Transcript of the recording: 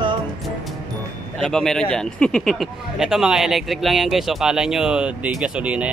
Ano ba meron dyan? Ito mga electric lang yan guys. So kala nyo di gasolina.